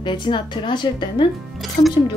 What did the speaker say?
레진아트를 하실 때는 36